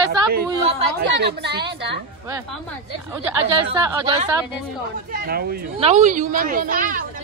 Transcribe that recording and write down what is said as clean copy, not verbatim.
Hesabu huyu. Wapatia na mnaenda. We. Hajahesabu huyu. Na huyu. Na huyu umeambia na huyu.